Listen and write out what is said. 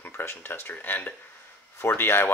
Compression tester. And for DIY